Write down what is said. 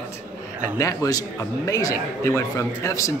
And that was amazing. They went from F's and